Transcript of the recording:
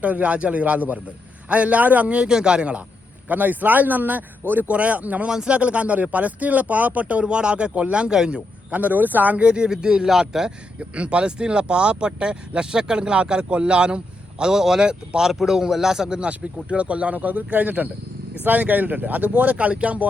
ഒരു രാജ്യമാണ് ഇറാൻ എന്ന് പറയുന്നത്. അതെല്ലാവരും അംഗീകരിക്കുന്ന കാര്യങ്ങളാണ്. കാരണം ഇസ്രായേൽ തന്നെ ഒരു കുറേ നമ്മൾ മനസ്സിലാക്കൽ കാരണം എന്താ പറയുക, പലസ്തീനിലെ പാവപ്പെട്ട ഒരുപാട് ആൾക്കാരെ കൊല്ലാൻ കഴിഞ്ഞു. കാരണം ഒരു സാങ്കേതിക വിദ്യയില്ലാത്ത പലസ്തീനിലെ പാവപ്പെട്ട ലക്ഷക്കണക്കിന് ആൾക്കാരെ കൊല്ലാനും അതുപോലെ പാർപ്പിടവും എല്ലാ സംഗതിയും നശിപ്പിക്കും, കുട്ടികളെ കൊല്ലാനൊക്കെ അവർ കഴിഞ്ഞിട്ടുണ്ട്, ഇസ്രായേൽ കഴിഞ്ഞിട്ടുണ്ട്. അതുപോലെ കളിക്കാൻ.